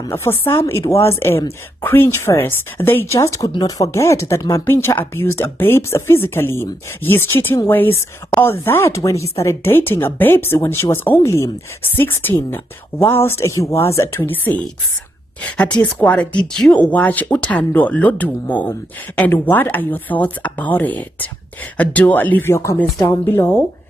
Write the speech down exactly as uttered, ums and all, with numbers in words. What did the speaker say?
For some, it was a cringe first. They just could not forget that Mampintsha abused Babes physically, his cheating ways, or that when he started dating Babes when she was only sixteen, whilst he was twenty-six. T Squad, did you watch Uthando Lodumo? And what are your thoughts about it? Do leave your comments down below.